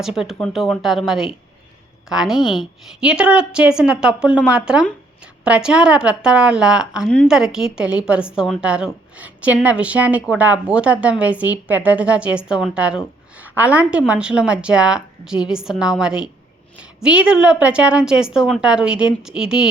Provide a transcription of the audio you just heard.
దాచిపెట్టుకుంటూ ఉంటారు మరి. కానీ ఇతరులు చేసిన తప్పులను మాత్రం ప్రచార పత్రాల అందరికీ తెలియపరుస్తూ ఉంటారు. చిన్న విషయాన్ని కూడా భూతద్దం వేసి పెద్దదిగా చేస్తూ ఉంటారు. అలాంటి మనుషుల మధ్య జీవిస్తున్నావు మరి. వీధుల్లో ప్రచారం చేస్తూ ఉంటారు. ఇది.